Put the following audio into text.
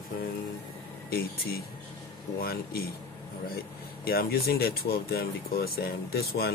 781E. All right, yeah, I'm using the two of them because this one